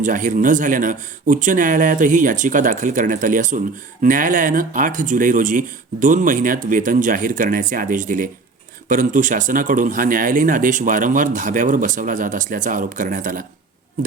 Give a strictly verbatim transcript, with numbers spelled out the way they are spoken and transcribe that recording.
जाहीर न झाल्यानं उच्च न्यायालयातही याचिका दाखल करण्यात आली असून न्यायालयानं आठ जुलै रोजी दोन महिन्यात वेतन जाहीर करण्याचे आदेश दिले. परंतु शासनाकडून हा न्यायालयीन आदेश वारंवार धाब्यावर बसवला जात असल्याचा आरोप करण्यात आला.